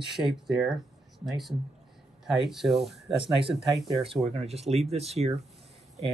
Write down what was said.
Shape there, it's nice and tight. So that's nice and tight there. So we're going to just leave this here.